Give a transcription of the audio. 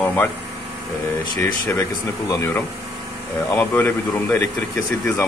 Normal şehir şebekesini kullanıyorum. Ama böyle bir durumda elektrik kesildiği zaman